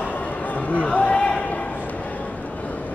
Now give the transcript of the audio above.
Үгы.